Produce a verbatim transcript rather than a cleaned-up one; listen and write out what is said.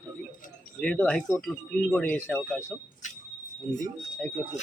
లేదు, హైకోర్టులో పిల్ కూడా వేసే అవకాశం ఉంది హైకోర్టులో.